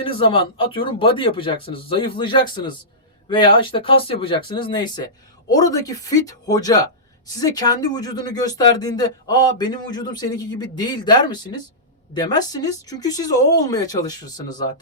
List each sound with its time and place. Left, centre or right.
0.0 s speech: centre